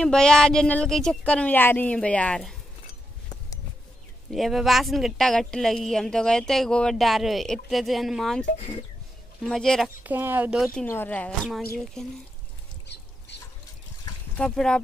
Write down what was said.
बाजार जो नल के चक्कर में जा रही है बाजार। ये पे बासन गट्टा गट्ट लगी है। हम तो गए थे गोबर डाल रहे, इतने तो मान मजे रखे हैं। अब दो तीन और रह गए मांझ के। कपड़ा।